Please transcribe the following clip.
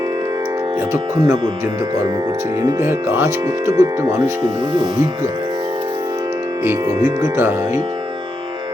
যতক্ষণ না পর্যন্ত কর্ম করছে। এই জন্য কাজ করতে করতে মানুষ কিন্তু অভিজ্ঞ হয়। এই অভিজ্ঞতাই।